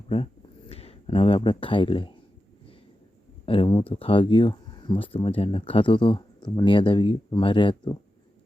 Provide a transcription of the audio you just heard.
આપણે. અને હવે આપણે ખાઈ લઈએ. અરે હું તો ખાવા ગયો, મસ્ત મજાના ખાતો હતો, તો મને યાદ આવી ગયું કે મારે આજ તો.